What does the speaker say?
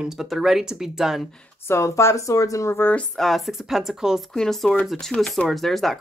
But they're ready to be done. So the Five of Swords in reverse, Six of Pentacles, Queen of Swords, the Two of Swords. There's that.